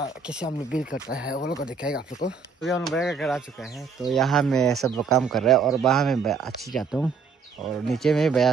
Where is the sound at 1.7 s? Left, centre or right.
Centre.